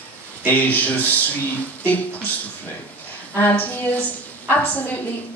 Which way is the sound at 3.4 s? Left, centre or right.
Left.